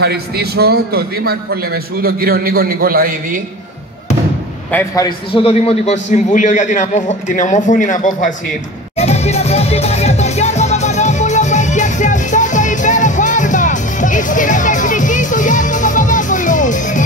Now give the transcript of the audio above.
Ευχαριστήσω τον Δήμαρχο Λεμεσού, τον κύριο Νίκο Νικολαίδη. Να ευχαριστήσω το Δημοτικό Συμβούλιο για την ομόφωνη απόφαση. Ένα χειροκρότημα για τον Γιώργο Παπαδόπουλο που έφτιαξε αυτό το υπέροχο άρμα. Η σκηνοτεχνική του Γιώργου Παπαδόπουλου.